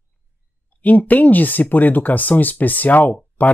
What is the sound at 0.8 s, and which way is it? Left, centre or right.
Speech, left.